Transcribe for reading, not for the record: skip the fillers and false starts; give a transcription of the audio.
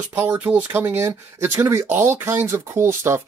Power tools coming in. It's going to be all kinds of cool stuff.